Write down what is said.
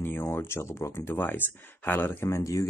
Your jailbroken device. Highly recommend you.